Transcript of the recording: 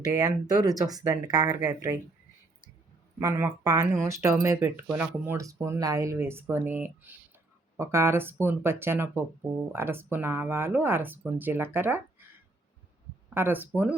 ఎంతో రుచి వస్తుందండి కాకరకాయ ఫ్రై. మనం ఒక పాను స్టవ్ మీద పెట్టుకొని ఒక 3 స్పూన్లు ఆయిల్ వేసుకొని, ఒక అర స్పూన్ పచ్చెనపప్పు, అర స్పూన్ ఆవాలు, అర స్పూన్ జీలకర్ర, అర స్పూన్.